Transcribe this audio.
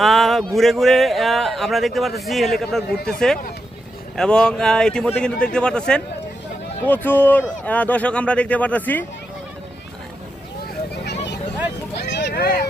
ঘুরে ঘুরে আমরা দেখতে পারতেছি হেলিকপ্টার ঘুরতেছে এবং ইতিমধ্যে কিন্তু দেখতে পারতেছেন প্রচুর দর্শক আমরা দেখতে পারতেছি।